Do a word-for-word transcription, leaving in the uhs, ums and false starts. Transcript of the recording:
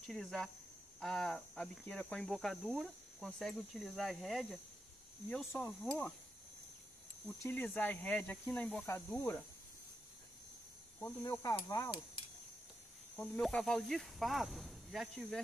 Utilizar a, a biqueira com a embocadura, consegue utilizar a rédea, e eu só vou utilizar a rédea aqui na embocadura quando o meu cavalo, quando o meu cavalo de fato já tiver.